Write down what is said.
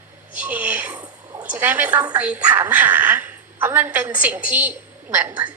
โอเค จะได้ไม่ต้องไปถามหา เพราะมันเป็นสิ่งที่เหมือน